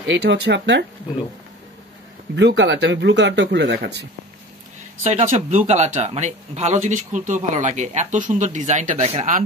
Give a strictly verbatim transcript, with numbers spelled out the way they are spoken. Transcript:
এইটা হচ্ছে আপনার ব্লু, ব্লু কালারটা। আমি ব্লু কালারটা খুলে দেখাচ্ছি। সো এটা হচ্ছে ব্লু কালারটা, মানে ভালো জিনিস খুলতেও ভালো লাগে। এত সুন্দর ডিজাইনটা দেখেন।